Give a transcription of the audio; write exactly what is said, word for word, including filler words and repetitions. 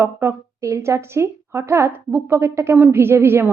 টক টক তেল চাটছি, হঠাৎ বুক পকেটটা কেমন ভিজে ভিজে।